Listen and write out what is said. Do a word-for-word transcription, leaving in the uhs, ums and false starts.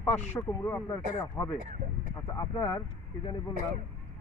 পাঁচশো কুমড়ো আপনার এখানে হবে। আচ্ছা, আপনার কি জানি বললাম।